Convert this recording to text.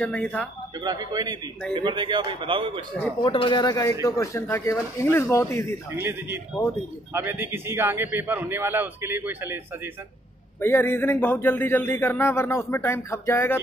नहीं था। ज्योग्राफी कोई नहीं थी? नहीं। पेपर दे के आओ भाई, बताओगे कुछ? रिपोर्ट वगैरह का एक दो क्वेश्चन था केवल। इंग्लिश बहुत ईजी था। English easy? बहुत ईजी। अब यदि किसी का आगे पेपर होने वाला है उसके लिए कोई सजेशन? भैया रीजनिंग बहुत जल्दी जल्दी करना, वरना उसमें टाइम खप जाएगा।